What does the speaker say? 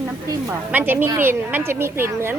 น้ำจิ้มเหรอ มันจะมีกลิ่น มันจะมีกลิ่นเหมือน